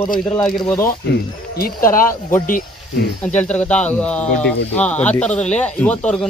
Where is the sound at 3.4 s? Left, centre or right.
Centre.